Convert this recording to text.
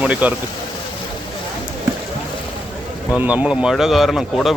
മണിക്കാർക്ക്. നമ്മൾ മഴ കാരണം കുട.